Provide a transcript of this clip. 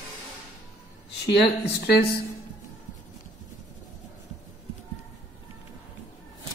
Shear stress.